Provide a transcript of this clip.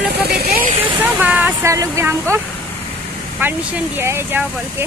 लोग को भी thank you so much, sir लोग भी हमको परमिशन दिया है जाओ बोल के।